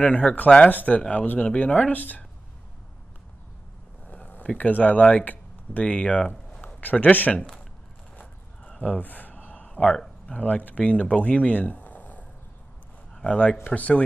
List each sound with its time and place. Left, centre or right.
0.0 s speech: left
4.1 s a sound: left
4.6 s speech: left
5.9 s speech: left
6.6 s speech: left
8.2 s a sound: left
10.2 s speech: left
13.1 s speech: left